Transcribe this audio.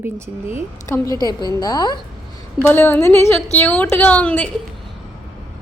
అనిపించింది. కంప్లీట్ అయిపోయిందా? భలే ఉంది నిషా, క్యూట్గా ఉంది.